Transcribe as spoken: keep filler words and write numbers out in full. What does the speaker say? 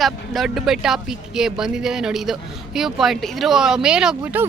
ದೊಡ್ಡ ಬೆಟ್ಟ ಪೀಕ್ಗೆ ಬಂದಿದ್ದೇವೆ ನೋಡಿ. ಇದು ವ್ಯೂ ಪಾಯಿಂಟ್. ಇದ್ರ ಮೇಲೆ ಹೋಗ್ಬಿಟ್ಟು.